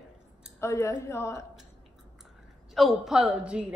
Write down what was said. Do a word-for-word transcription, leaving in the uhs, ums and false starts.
Oh yeah, she hard. Oh, Polo G.